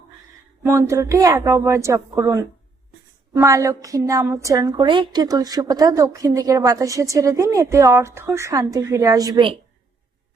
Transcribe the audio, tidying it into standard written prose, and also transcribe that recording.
মন্ত্রটি 11 বার জপ করুন। মা লক্ষ্মীর নাম উচ্চারণ করে একটি তুলসী পাতা দক্ষিণ দিকের বাতাসে ছেড়ে দিন, এতে অর্থ শান্তি ফিরে আসবে।